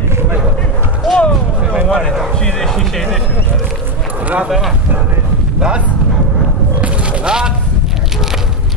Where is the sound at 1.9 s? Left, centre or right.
Centre.